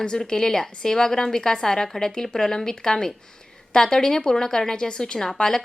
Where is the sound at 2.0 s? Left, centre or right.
Left.